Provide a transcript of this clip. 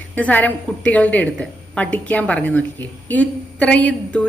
നിസാരം കുട്ടികളുടെ അടുത്ത് പഠിക്കാൻ പറഞ്ഞു നോക്കിക്കേ, ഇത്രയും.